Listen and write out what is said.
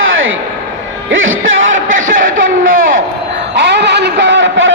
ইশতেহার পেশের জন্য আহ্বান করার পরে।